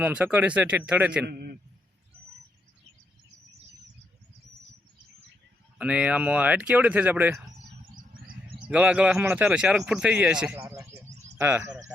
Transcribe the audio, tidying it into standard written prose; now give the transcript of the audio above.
આમ સકડી છે ઠેઠ થડેથી. અને આમ હાઈટ કેવડી થઈ છે આપણે? ગળા ગળા હમણાં થાય 4 ફૂટ થઈ ગયા છે. હા.